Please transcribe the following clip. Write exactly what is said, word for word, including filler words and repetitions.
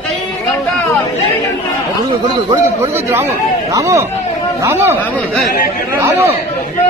గొడుగు గొడుగు గొడుగు గొడుగు రాము రాము రాము రాము.